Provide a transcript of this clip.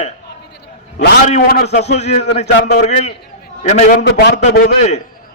lorry owners அசோசியேஷனை சார்ந்தவர்கள் என்னை வந்து பார்த்தபோது,